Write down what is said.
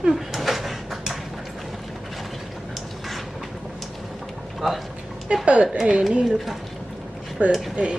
ไม่เปิดไอ้นี่หรือเปล่า เปิดไอ้